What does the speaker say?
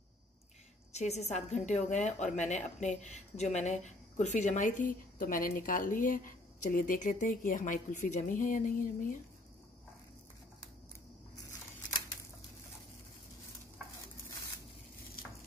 6 से 7 घंटे हो गए हैं और मैंने अपने जो मैंने कुल्फ़ी जमाई थी तो मैंने निकाल ली है। चलिए देख लेते हैं कि ये हमारी कुल्फ़ी जमी है या नहीं जमी है।